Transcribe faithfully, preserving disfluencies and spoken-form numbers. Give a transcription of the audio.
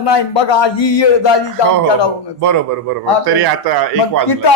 नाही बघा, आज ही येळ झाली हो हो, हो. जामखेडाहूनच. बरोबर बरोबर तरी आता एक वाजला. मग तिथं.